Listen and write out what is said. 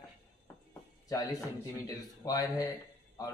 40 centimetre square है। और।